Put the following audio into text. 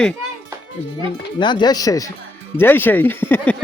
না, জয় শেষ, জয় সেই।